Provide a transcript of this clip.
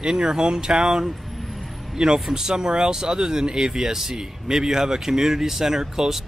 In your hometown, you know, from somewhere else other than AVSC. Maybe you have a community center close.